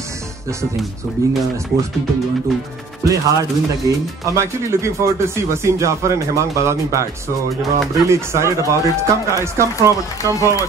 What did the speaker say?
That's the thing. So being a sports people, you want to play hard, win the game. I'm actually looking forward to see Wasim Jaffer and Hemang Badani bat. So, I'm really excited about it. Come guys, come forward, come forward.